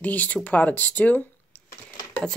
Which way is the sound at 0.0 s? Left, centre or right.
Left.